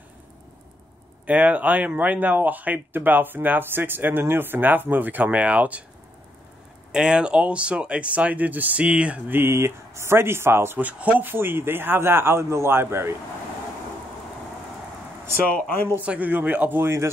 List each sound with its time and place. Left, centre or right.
1.2 s speech: right
6.9 s speech: centre
9.3 s speech: right
10.8 s speech: centre; by 13.1 s right
15.7 s a man's voice: left
16.1 s speech: right